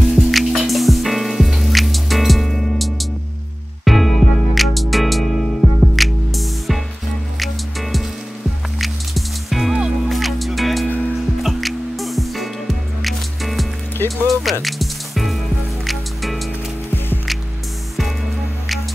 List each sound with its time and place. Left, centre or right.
0.1 s music: centre
9.7 s music: centre
10.0 s music: centre